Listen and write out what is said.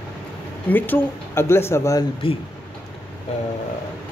मित्रों, अगला सवाल भी।